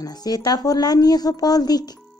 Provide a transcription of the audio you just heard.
Svetoforlarni yig'ib oldik.